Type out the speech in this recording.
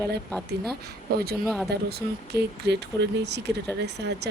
বেলায় পাতি না, ওই জন্য আদা রসুনকে গ্রেট করে নিয়েছি গ্রেটারের সাহায্যে।